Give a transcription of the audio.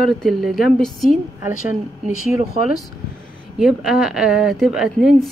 اللي جنب السين علشان نشيله خالص، يبقى تبقى 2.